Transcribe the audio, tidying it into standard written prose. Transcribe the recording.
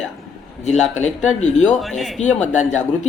જિલ્લા collector, DDO, એસપીએ મતદાન જાગૃતિ.